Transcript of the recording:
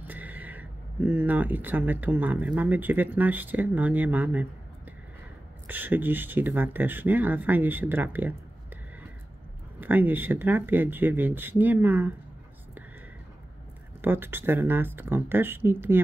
No i co my tu mamy? Mamy 19? No nie mamy. 32 też nie, ale fajnie się drapie. Fajnie się drapie. 9 nie ma. Pod 14 też nic nie.